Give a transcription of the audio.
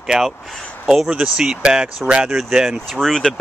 Out over the seat backs rather than through the